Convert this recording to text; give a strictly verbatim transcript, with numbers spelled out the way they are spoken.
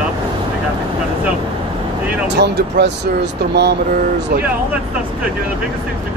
Up, they got things better. So, you know, tongue depressors, thermometers, like yeah, all that stuff's good. You know, the biggest things we